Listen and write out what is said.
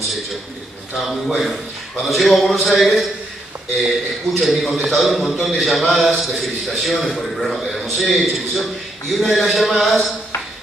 Hecho, estaba muy bueno. Cuando llego a Buenos Aires, escucho en mi contestador un montón de llamadas de felicitaciones por el programa que habíamos hecho, y una de las llamadas